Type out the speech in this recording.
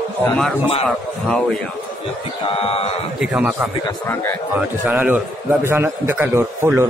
Omar Oscar. Oh iya. Ya, tiga makam. Tiga serangkai. Oh, di sana, Lur. Nggak bisa dekat, Lur. Full, Lur.